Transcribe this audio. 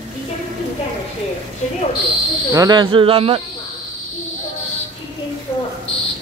即将进站的是16:45。 10点43分。区间车。